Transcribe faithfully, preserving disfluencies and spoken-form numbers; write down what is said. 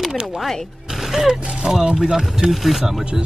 Even know why. Hello, we got two free sandwiches.